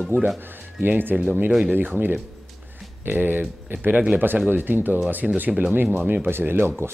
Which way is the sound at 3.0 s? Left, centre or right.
Right.